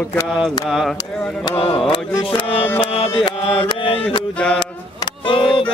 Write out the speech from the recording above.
כלה, עוד יישמע בערי יהודה.